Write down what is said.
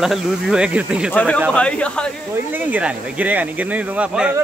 थोड़ा सा लूज भी हो गया गिरते गिरते बचा भाई। कोई नहीं, लेकिन गिरा नहीं भाई, गिरेगा नहीं, गिरने नहीं दूंगा अपने।